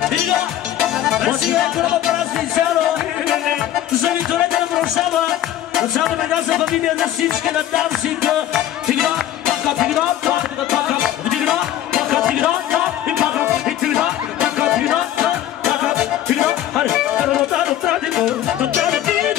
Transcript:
За Виторета на Прощава, за цялата прекрасна фамилия, за всички на танцинга. Тигра, пака, тигра, пака, пака, тигра, пака, тигра, и пака, и тигра, пака, тигра, пака, тигра, харе.